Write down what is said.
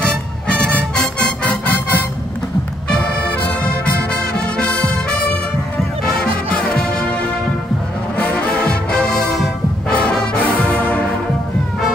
(no speech)